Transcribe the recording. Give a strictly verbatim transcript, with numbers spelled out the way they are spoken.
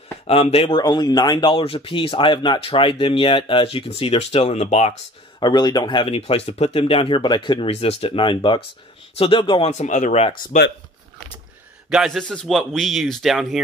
Um, they were only nine dollars a piece. I have not tried them yet. Uh, as you can see, they're still in the box. I really don't have any place to put them down here, but I couldn't resist at nine bucks. So they'll go on some other racks. But guys, this is what we use down here.